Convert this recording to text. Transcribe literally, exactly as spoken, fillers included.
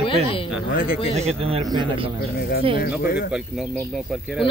Puede, Ajá, no hay que, hay que tener pena con la enfermedad. Sí. No, porque cual, no, no, no cualquiera.